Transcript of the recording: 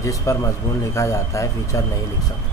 जिस पर मज़मून लिखा जाता है, फ़ीचर नहीं लिख सकता।